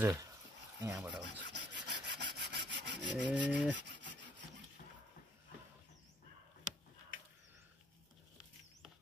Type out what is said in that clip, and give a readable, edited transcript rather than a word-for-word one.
यहाँबाट आउँछ। ए।